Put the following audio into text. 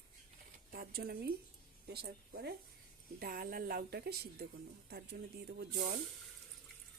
তার জন্য আমি প্রেশার কুকারে ডাল আর লাউটাকে সিদ্ধ করে নেবো। তার জন্য দিয়ে দেবো জল।